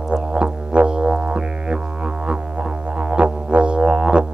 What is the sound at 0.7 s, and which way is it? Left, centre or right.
Music, right.